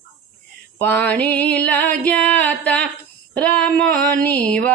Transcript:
પાણી લાગ્યા તા રામની.